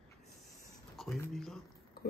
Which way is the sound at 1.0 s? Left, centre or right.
Centre.